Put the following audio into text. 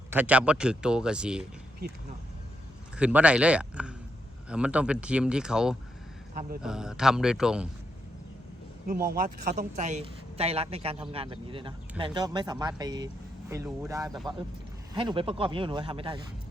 ถ้าจับบ่ถืกโตก็สิ ผิดเนาะ ขึ้นบ่ได้เลยอ่ะ อืม มันต้องเป็นทีมที่เขา ทำโดยตรง ทำโดยตรง หนูมองว่าเขาต้องใจรักในการทำงานแบบนี้เลยนะแมนก็ไม่สามารถไปรู้ได้แบบว่าเออให้หนูไปประกอบอย่างนี้หนูก็ทำไม่ได้นะ